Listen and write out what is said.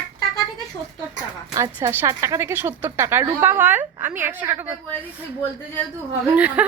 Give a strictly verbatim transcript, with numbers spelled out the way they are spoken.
টাকা থেকে সত্তর টাকা। আচ্ছা, ষাট টাকা থেকে সত্তর টাকা। রূপা বল, আমি একশো টাকা বলে দিই, সেই বলতে যেহেতু হবে।